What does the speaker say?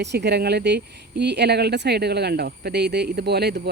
ശിഖരങ്ങൾ ഇത് ഈ ഇലകളുടെ സൈഡുകൾ കണ്ടോ? ഇപ്പോൾ ഇത് ഇതുപോലെ.